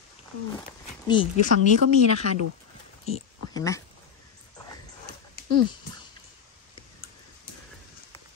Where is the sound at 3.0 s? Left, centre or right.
Centre.